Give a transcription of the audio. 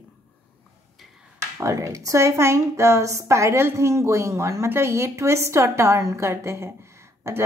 Alright, so I find the spiral thing going on, मतलब ये twist और turn करते हैं, मतलब।